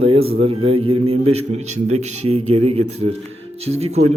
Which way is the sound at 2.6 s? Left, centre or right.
Right.